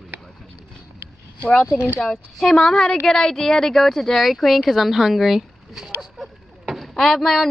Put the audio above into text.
We're all taking showers. Hey, Mom had a good idea to go to Dairy Queen because I'm hungry. I have my own.